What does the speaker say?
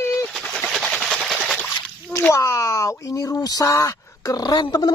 Wow, ini rusa. Keren teman-teman.